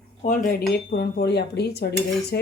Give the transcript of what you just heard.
Already એક પૂરણપોળી આપણી ચડી રહી છે.